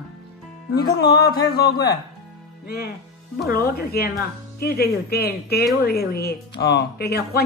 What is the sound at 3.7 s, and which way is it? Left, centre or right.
A woman's voice, left.